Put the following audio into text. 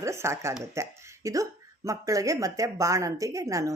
ಸಾಕಾಗುತ್ತೆ. ಇದು ಮಕ್ಕಳಿಗೆ ಮತ್ತು ಬಾಣಂತಿಗೆ ನಾನು.